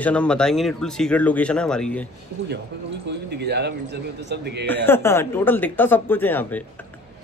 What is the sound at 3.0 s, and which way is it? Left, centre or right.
A man's voice, right.